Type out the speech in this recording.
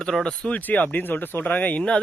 ஒருத்தரோட சூழ்ச்சி அப்படின்னு சொல்லிட்டு சொல்றாங்க. இன்னும்.